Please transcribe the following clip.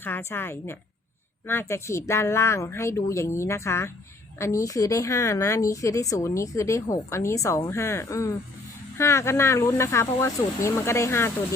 คะใช่เนี่ย น่าจะขีดด้านล่างให้ดูอย่างนี้นะคะ อันนี้คือได้5นะอันนี้คือได้0นี้คือได้6อันนี้2 5 5ก็น่าลุ้นนะคะ เพราะว่าสูตรนี้มันก็ได้5ตัวเดียว